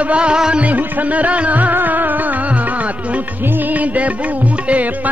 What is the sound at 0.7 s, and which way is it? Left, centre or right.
Music, right.